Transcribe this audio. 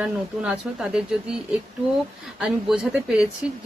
নতুন আছো তাদের যদি একটু আমি বোঝাতে পেরেছি।